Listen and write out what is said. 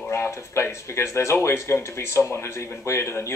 Or out of place, because there's always going to be someone who's even weirder than you.